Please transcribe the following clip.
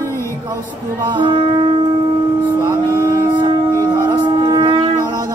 Kaustubh Swami ଶକ୍ତିଧରସ୍ତୁ।